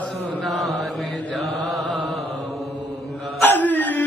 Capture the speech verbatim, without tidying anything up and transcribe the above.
सुनाने जाऊंगा।